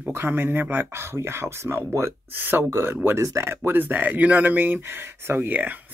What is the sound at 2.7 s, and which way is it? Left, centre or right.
Speech, right.